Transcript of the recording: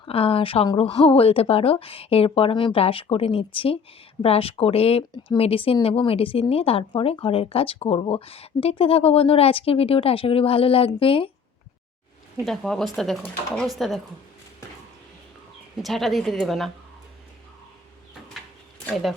সংগ্রহ বলতে পারো। এরপর আমি ব্রাশ করে নিচ্ছি, ব্রাশ করে মেডিসিন নেব, মেডিসিন নিয়ে তারপরে ঘরের কাজ করব। দেখতে থাকো বন্ধুরা আজকের ভিডিওটা, আশা করি ভালো লাগবে। দেখো অবস্থা, দেখো অবস্থা, দেখো ঝাঁটা দিতে দেবে না। এই দেখো।